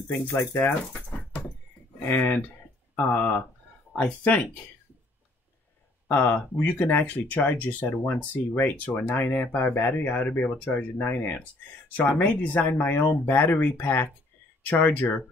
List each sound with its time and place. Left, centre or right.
0.1 s speech: left
2.0 s speech: left
6.0 s speech: left